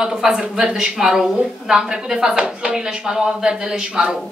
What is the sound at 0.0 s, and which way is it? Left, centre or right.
A woman's voice, centre.